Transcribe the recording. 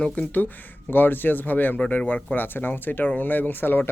কিন্তু গর্জিয়াসভাবে embroidery work করা আছে। না হচ্ছে এটার ওড়না এবং সালোয়ারটা।